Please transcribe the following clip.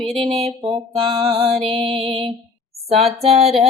વીરને પોકારે. સાચા.